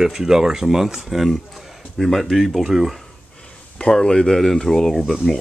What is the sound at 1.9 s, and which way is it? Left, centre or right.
Speech, centre.